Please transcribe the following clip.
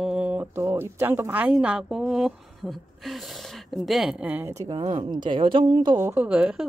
또 잎장도 많이 나고. 근데 지금 이제 요 정도 흙을.